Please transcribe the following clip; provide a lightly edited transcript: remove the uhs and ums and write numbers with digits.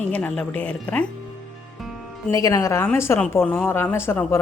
இங்கே நல்லபடியாக இருக்கிறேன். இன்றைக்கி நாங்கள் ராமேஸ்வரம் போனோம். ராமேஸ்வரம் போகிற